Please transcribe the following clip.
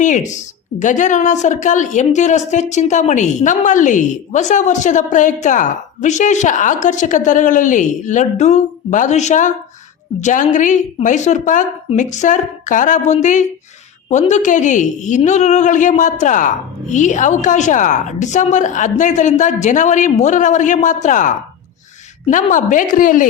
Sweets, Gajanana circle, MG ರಸ್ತೆ, ಚಿಂತಾಮಣಿ. ನಮ್ಮಲ್ಲಿ ಹೊಸ ವರ್ಷದ ಪ್ರಯುಕ್ತ ವಿಶೇಷ ಆಕರ್ಷಕ ದರಗಳಲ್ಲಿ ಲಡ್ಡು, ಬಾದುಷಾ, ಜಾಂಗ್ರಿ, ಮೈಸೂರು ಪಾಕ್, ಮಿಕ್ಸರ್, ಖಾರ ಬೂಂದಿ 1 ಕೆಜಿ 200 ರುಗಳಿಗೆ ಮಾತ್ರ. ಈ ಅವಕಾಶ ಡಿಸೆಂಬರ್ 15ರಿಂದ ಜನವರಿ 3ರವರೆಗೆ ಮಾತ್ರ. ನಮ್ಮ ಬೇಕರಿಯಲ್ಲಿ.